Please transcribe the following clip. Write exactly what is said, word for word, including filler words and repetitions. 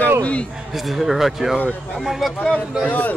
Rocky out. I'm my little cousin though.